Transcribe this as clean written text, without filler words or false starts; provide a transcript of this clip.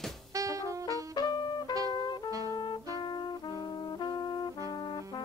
(no speech)